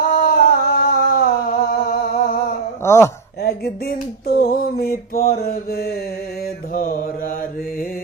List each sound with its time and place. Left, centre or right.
0.1 s humming: left
2.8 s speech: centre
3.4 s a sound: left